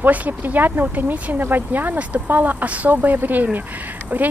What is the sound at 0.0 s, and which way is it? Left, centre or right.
Speech, right.